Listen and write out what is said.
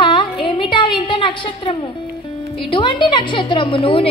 ఏమిటా వింత నక్షత్రము? ఇటువంటి నక్షత్రమును.